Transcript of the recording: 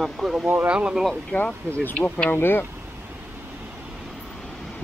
Have a quick little walk around, let me lock the car because it's rough round here.